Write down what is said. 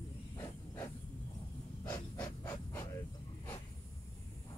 Alter.